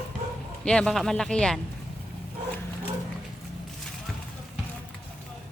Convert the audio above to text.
Yeah, baka malaki yan.